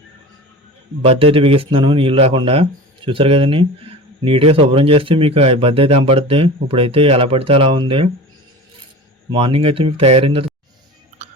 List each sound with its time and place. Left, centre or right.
1.0 s speech: right
9.3 s speech: right
11.2 s chewing: right